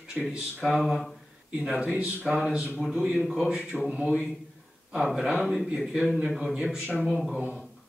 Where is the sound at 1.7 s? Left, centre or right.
Centre.